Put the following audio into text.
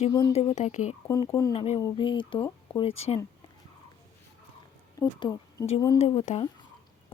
জীবন দেবতাকে কোন কোন নামে অভিহিত করেছেন? উত্তর, জীবন দেবতা।